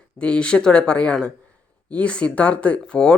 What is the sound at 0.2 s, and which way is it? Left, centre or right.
Speech, centre.